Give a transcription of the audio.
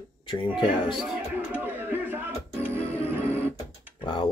Dreamcast. Wow,